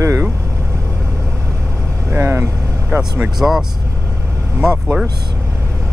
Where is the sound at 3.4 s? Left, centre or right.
Right.